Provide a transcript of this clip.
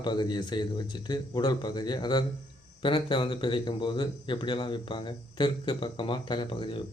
பகுதியை செய்து வச்சுட்டு உடல் பகுதியை, அதாவது பிணத்தை வந்து பிதைக்கும் போது எப்படியெல்லாம் வைப்பாங்க, தெற்கு பக்கமாக தலைப்பகுதியை வைப்பாங்க.